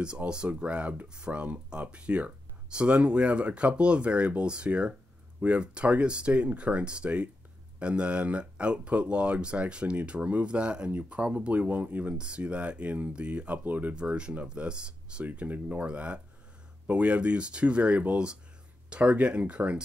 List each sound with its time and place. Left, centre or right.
0.0 s speech: centre
12.2 s speech: right
13.9 s speech: right
15.2 s speech: right